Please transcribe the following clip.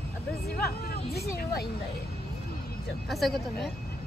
私は自身は院内で。あ、そういうことね。